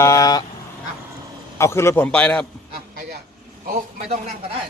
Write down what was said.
เอาขึ้นรถผมไปนะครับ อ่ะใครจะโอ้ไม่ต้องนั่งก็ได้